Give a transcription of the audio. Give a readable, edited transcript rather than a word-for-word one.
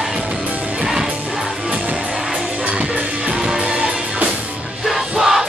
Just walk.